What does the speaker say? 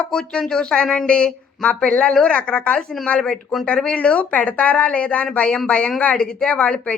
కూర్చొని చూశానండి. మా పిల్లలు రకరకాల సినిమాలు పెట్టుకుంటారు. వీళ్ళు పెడతారా లేదా అని భయం భయంగా అడిగితే వాళ్ళు.